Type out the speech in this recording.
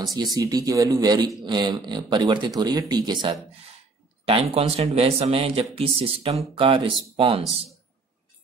ये C T की value very परिवर्तित हो रही है टी के साथ। टाइम कांस्टेंट वह समय है जबकि सिस्टम का रिस्पॉन्स।